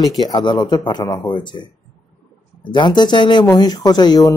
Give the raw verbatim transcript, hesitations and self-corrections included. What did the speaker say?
আলীকে আদালতে পাঠানো হয়েছে। জানতে চাইলে মহিষখোচা ইউনিয়ন।